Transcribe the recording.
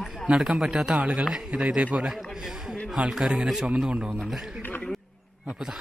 നടക്കാൻ പറ്റാത്ത ആളുകളെ ഇതേപോലെ ആൾക്കാരിങ്ങനെ ചുമന്ന് കൊണ്ടുപോകുന്നുണ്ട്. അപ്പോൾ.